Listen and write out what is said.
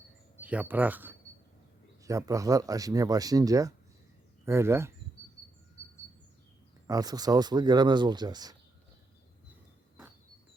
Yaprak. Yapraklar açmaya başlayınca böyle artık sağa solu göremez olacağız.